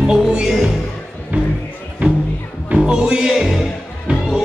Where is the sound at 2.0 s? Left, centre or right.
Right.